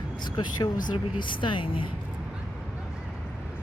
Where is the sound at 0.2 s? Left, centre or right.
Left.